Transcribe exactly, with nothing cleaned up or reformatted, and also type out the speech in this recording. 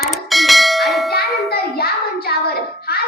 माणुसकी आणि त्यानंतर या मंचावर हा.